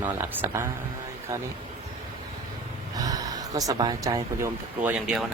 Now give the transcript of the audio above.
นอนหลับสบายคราวนี้ ก็สบายใจคุณโยมแต่กลัวอย่างเดียวนะ